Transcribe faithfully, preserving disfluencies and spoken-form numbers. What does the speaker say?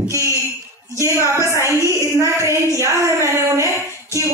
कि ये वापस आएंगी। इतना ट्रेन किया है मैंने उन्हें कि।